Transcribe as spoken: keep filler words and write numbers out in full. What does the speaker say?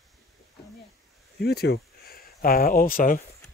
Um, yeah. YouTube. Uh, also,